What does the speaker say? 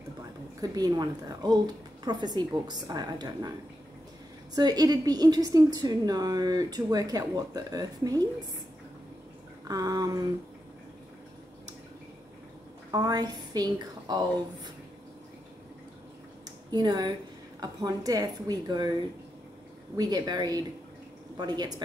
The Bible. It could be in one of the old prophecy books. I don't know. So it'd be interesting to know, to work out what the earth means. I think of, you know, upon death we get buried, body gets